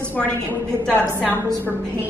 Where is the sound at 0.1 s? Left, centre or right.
Centre.